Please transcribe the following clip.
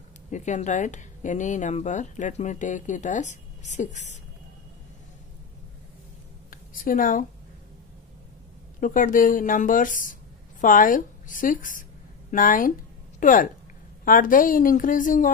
You can write any number. Let me take it as 6. See now, look at the numbers 5, 6, 9, 12. Are they in increasing